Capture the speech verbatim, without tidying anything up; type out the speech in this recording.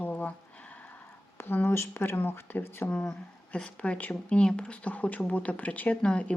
Плануєш перемогти в цьому С П чи ні, просто хочу бути причетною і.